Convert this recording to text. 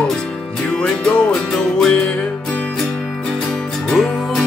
You ain't going nowhere. Ooh.